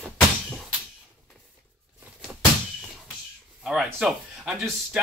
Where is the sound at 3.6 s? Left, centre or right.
Centre.